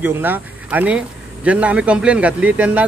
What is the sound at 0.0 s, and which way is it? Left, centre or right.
Speech, centre.